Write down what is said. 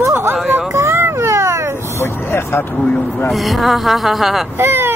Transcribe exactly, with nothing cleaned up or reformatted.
Allemaal kamers. Word je echt hard roeien om vooruit. Ja.